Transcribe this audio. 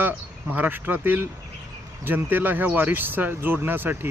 महाराष्ट्रातील जनतेला ह्या वारीस जोडण्यासाठी.